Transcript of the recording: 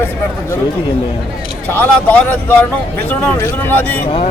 పెడతాం జరుగుతుంది. చాలా దారుణం. విజృంభణ.